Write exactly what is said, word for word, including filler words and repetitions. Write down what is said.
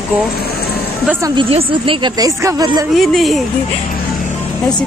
गो। बस हम video shoot नहीं करते, इसका मतलब ये नहीं है कि ऐसे।